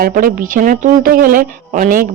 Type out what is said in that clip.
তারপরে বিছানা তুলতে গেলে অনেক।